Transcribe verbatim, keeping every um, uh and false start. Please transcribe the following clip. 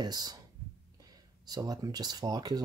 So let me just focus.